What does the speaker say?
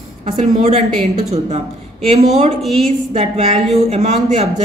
అసలు మోడ్ అంటే ఏంటో చూద్దాం. A mode is that value among the